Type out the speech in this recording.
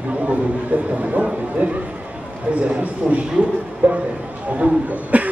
Du monde en 2004 à Milan, qui était réserviste au JO d'Athènes en 2004.